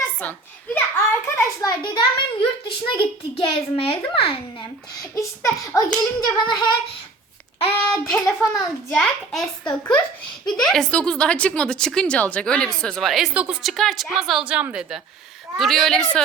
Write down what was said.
Bir de arkadaşlar, dedem benim yurt dışına gitti gezmeye, değil mi annem? İşte o gelince bana hem telefon alacak S9. Bir de S9 daha çıkmadı. Çıkınca alacak. Öyle bir sözü var. S9 çıkar çıkmaz alacağım dedi. Duruyor öyle bir söz.